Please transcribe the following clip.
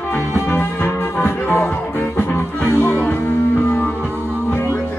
Bugle horn. With